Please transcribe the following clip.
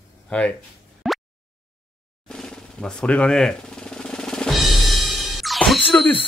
はい。まあ、それがね、こちらです。